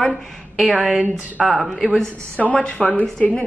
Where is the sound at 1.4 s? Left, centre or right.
Centre.